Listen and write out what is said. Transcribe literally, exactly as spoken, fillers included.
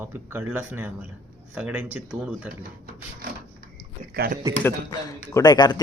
Topic कळलाच नाही आम्हाला, सगळ्यांचे तोंड उतरले. ते कार्तिकचं कुठं आहे कार्तिक?